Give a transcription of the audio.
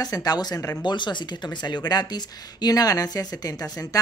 Centavos en reembolso, así que esto me salió gratis y una ganancia de 70 centavos.